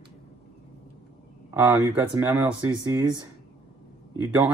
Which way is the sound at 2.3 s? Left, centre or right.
Centre.